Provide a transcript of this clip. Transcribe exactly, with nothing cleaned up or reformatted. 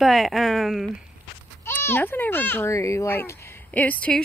But, um, nothing ever grew. Like, it was too